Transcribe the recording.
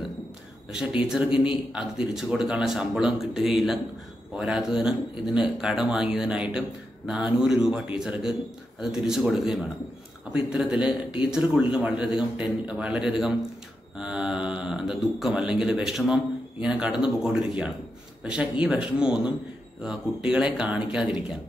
പക്ഷേ ടീച്ചർക്ക് ഇനി അത് തിരിച്ചു കൊടുക്കാനുള്ള ശമ്പളം കിട്ടുകയില്ല. പോരാത്തതിന് ഇതിന് കടം വാങ്ങിയതിനായിട്ട് 400 രൂപ ടീച്ചർക്ക് അത് തിരിച്ചു കൊടുക്കുകയും വേണം. അപ്പോൾ ഇത്തരത്തിൽ ടീച്ചർക്കുള്ളിൽ വളരെയധികം എന്താ ദുഃഖം അല്ലെങ്കിൽ വിഷമം ഇങ്ങനെ കടന്നു പോയിക്കൊണ്ടിരിക്കുകയാണ്. പക്ഷേ ഈ വിഷമമൊന്നും കുട്ടികളെ കാണിക്കാതിരിക്കാൻ.